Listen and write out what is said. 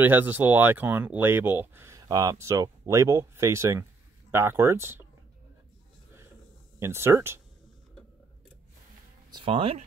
It has this little icon label. So label facing backwards. Insert. It's fine.